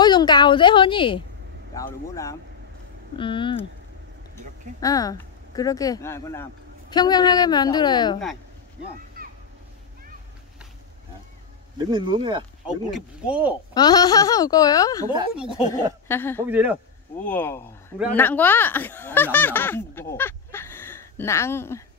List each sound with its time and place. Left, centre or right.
0.0 s speech: centre
4.7 s speech: centre
9.2 s a sound: right
11.9 s speech: centre
12.9 s speech: centre
13.7 s speech: centre
15.0 s speech: centre
15.7 s speech: centre
16.4 s speech: centre
17.2 s speech: centre